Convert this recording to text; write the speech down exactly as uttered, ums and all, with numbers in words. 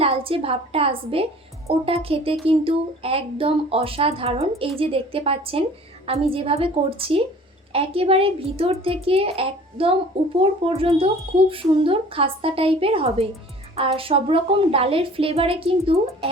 লালচে ভাবটা আসবে, ওটা খেতে কিন্তু একদম অসাধারণ। এই যে দেখতে পাচ্ছেন আমি যেভাবে করছি, একেবারে ভিতর থেকে একদম উপর পর্যন্ত খুব সুন্দর খাস্তা টাইপের হবে। আর সব রকম ডালের ফ্লেভারে কিন্তু।